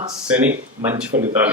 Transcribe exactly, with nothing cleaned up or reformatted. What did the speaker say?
శని మంచి ఫలితాలు.